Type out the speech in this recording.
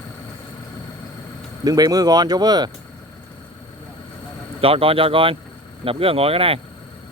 ดึงเบรกมือก่อนโชเฟอร์ จอดก่อนจอดก่อนดับเครื่องก่อนก็ได้